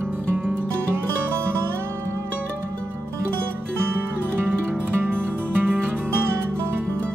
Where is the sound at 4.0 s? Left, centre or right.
Right.